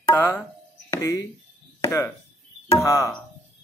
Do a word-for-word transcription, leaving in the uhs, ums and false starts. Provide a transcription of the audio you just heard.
ता टी ट धा।